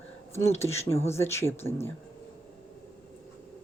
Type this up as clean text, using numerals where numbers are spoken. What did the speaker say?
внутрішнього зачеплення.